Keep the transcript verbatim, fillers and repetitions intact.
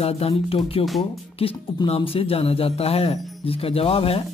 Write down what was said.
राजधानी टोक्यो को किस उपनाम से जाना जाता है? जिसका जवाब है।